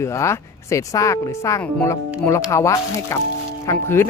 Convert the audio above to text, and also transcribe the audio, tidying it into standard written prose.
ลือเศษซากหรือสร้างมลภาวะให้กับทางพื้น